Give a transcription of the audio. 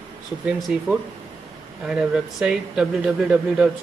Supreme Seafood, and our website www.